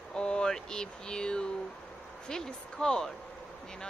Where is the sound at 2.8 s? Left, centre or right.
Centre.